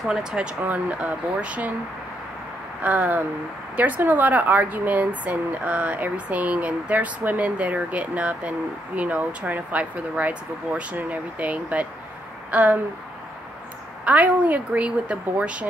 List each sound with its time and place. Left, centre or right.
0.0 s speech: centre
0.7 s speech: right
2.8 s speech: right
14.0 s speech: right